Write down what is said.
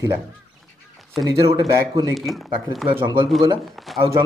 ଥିଲା। ସେ ନିଜର ଗୋଟେ ବ୍ୟାଗ୍କୁ ନେଇକି ପାଖରେ ଥିବା ଜଙ୍ଗଲକୁ ଗଲା ଆଉ।